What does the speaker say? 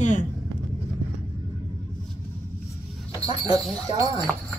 Nha. Bắt được con chó rồi.